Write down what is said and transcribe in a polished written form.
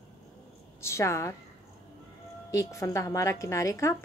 4, एक फंदा हमारा किनारे का।